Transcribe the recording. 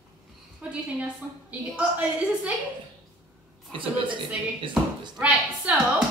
What do you think, Aslan? Oh, is it sticky? It's a little bit sticky. It's a little bit sticky. Right, so.